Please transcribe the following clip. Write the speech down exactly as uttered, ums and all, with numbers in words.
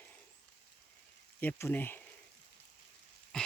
예쁘네.